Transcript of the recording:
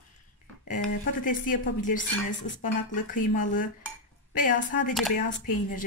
Patatesli yapabilirsiniz, ıspanaklı, kıymalı veya sadece beyaz peynirli.